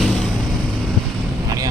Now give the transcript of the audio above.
आणि.